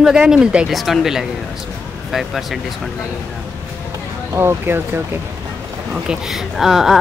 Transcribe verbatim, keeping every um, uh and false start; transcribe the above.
वगैरह नहीं मिलता है क्या? डिस्काउंट भी लगेगा उसमें, five percent discount लगेगा। Okay okay okay okay.